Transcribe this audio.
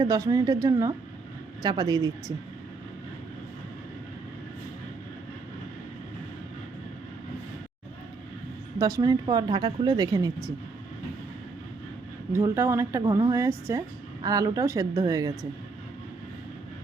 10 মিনিটের জন্য চাপা দিয়ে দিচ্ছি। 10 মিনিট পর ঢাকা খুলে দেখে নিচ্ছি। ঝোলটাও অনেকটা ঘন হয়ে এসছে আর আলুটাও সেদ্ধ হয়ে গেছে।